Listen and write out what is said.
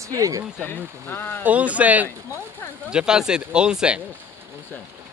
Spring. 温泉。 Japan said 温泉。